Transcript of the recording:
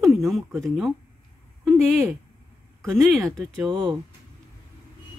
이 넘었거든요. 근데 그늘에 놔뒀죠.